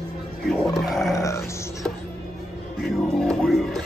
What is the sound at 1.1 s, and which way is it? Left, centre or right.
Music, centre.